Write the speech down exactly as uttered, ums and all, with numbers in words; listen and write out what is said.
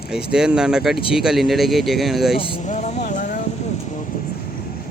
Guys, ദേ എന്താണ്ടൊക്കെ അടിച്ച് ഈ കല്ലിന്റെ ഇടയ്ക്ക് കയറ്റിയൊക്കെയാണ് ഗൈസ്.